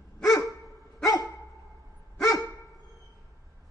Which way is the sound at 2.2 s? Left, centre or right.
Left.